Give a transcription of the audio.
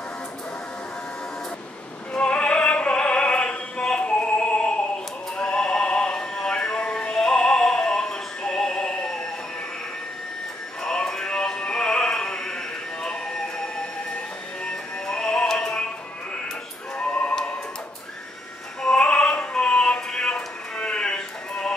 Che bella cosa, 'na jurnata 'e sole, aria serena, fresca, bell'aria fresca.